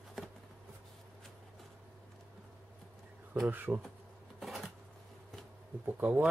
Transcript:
Хорошо. Упаковали.